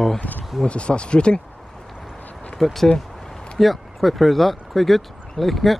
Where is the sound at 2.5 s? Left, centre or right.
Centre.